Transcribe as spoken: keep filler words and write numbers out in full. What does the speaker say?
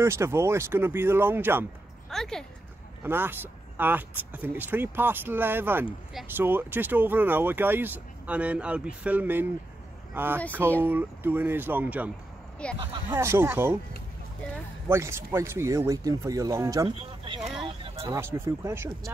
First of all, it's gonna be the long jump. Okay. And that's at, I think it's twenty past eleven. Yeah. So just over an hour, guys, and then I'll be filming uh, Cole doing his long jump. Yeah. So Cole, Yeah. whilst, whilst we're here waiting for your long jump, Yeah. I'll ask you a few questions.